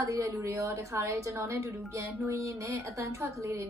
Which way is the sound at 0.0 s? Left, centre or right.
Right.